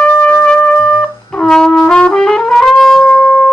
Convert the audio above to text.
(no speech)